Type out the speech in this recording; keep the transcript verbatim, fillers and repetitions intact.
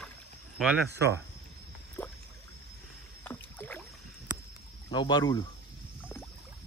Olha só. Olha o barulho.